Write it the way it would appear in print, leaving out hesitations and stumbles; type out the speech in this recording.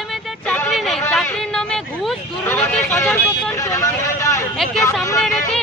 মেয়েদের চাকরি নেই, চাকরির নামে ঘুষ, দুর্নীতি, স্বজন পোষণ চলছে। একে সামনে রেখে।